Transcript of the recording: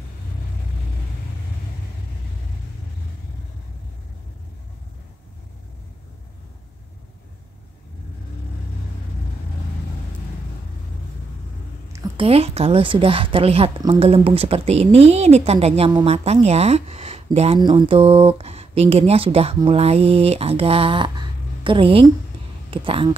Oke, kalau sudah terlihat menggelembung seperti ini tandanya mau matang ya. Dan untuk pinggirnya sudah mulai agak kering. Kita angkat.